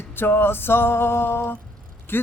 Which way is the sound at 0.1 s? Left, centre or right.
Left.